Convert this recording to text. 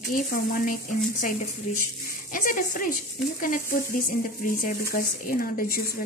Okay, for one night inside the fridge. Inside the fridge, you cannot put this in the freezer because, you know, the juice will